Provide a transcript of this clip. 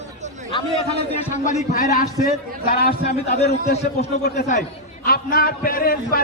আমি এখানে যে সাংবাদিক ভাইরা আসছে, যারা আসছে, আমি তাদের উদ্দেশ্যে প্রশ্ন করতে চাই, আপনার প্যারেন্টস বা